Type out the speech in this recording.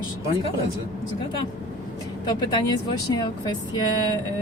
Pani koledzy. Zgoda. To pytanie jest właśnie o kwestię.